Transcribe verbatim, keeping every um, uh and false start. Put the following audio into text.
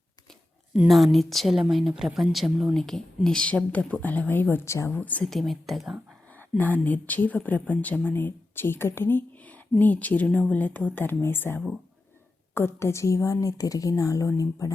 నా నిశ్చలమైన ప్రపంచంలోనికి నిశ్శబ్దపు అలవై వచ్చావు సుతిమెత్తగా. నా నిర్జీవ ప్రపంచమనే చీకటిని నీ చిరునవ్వులతో తరిమేశావు. కొత్త జీవాన్ని తిరిగి నాలో నింపడానికి.